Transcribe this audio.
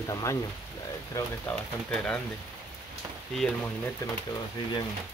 Tamaño, creo que está bastante grande. Y el mojinete me quedó así bien.